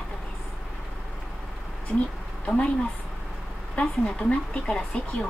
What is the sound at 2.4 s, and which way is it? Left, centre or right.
Speech, centre.